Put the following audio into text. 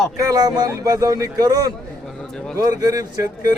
अंमलबजावणी करून गोरगरीब शेतकरी.